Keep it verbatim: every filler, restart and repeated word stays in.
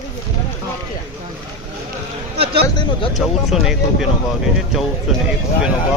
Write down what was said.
ચૌદસો ને એક રૂપિયાનો ભાવ છે, ચૌદસો ને એક રૂપિયાનો ભાવ.